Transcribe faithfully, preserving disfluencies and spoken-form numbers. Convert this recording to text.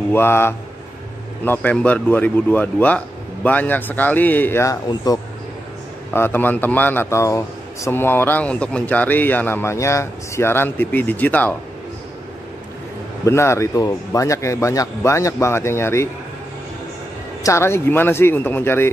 dua November dua ribu dua puluh dua, banyak sekali ya untuk teman-teman uh, atau semua orang untuk mencari yang namanya siaran T V digital. Benar itu, banyak banyak banyak banget yang nyari. Caranya gimana sih untuk mencari